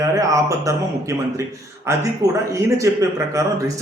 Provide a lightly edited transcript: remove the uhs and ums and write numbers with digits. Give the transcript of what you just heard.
గారే ఆపద్ధర్మ ముఖ్యమంత్రి. అది కూడా ఈయన చెప్పే ప్రకారం.